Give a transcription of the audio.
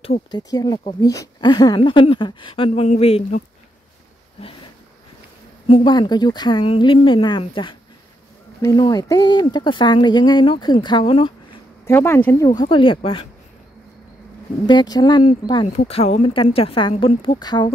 ธูปแต่เทียนแล้วก็มีอาหารมันนะมันวังเวงเนาะ หมู่บ้านก็อยู่ข้างริมแม่น้ำจ้ะ น้อยๆเต็มจักก็สร้างได้ยังไงเนาะครึ่งเขาเนาะแถวบ้านฉันอยู่เขาก็เรียกว่า แบกชะลันบ้านภูเขาเหมือนกันจะสร้างบนภูเขา